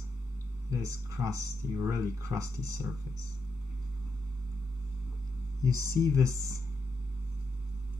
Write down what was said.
It is crusty, really crusty surface. You see this.